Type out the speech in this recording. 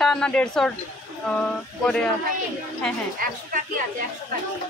না 150 করে? হ্যাঁ হ্যাঁ। 100 টাকা আছে, 100 টাকা।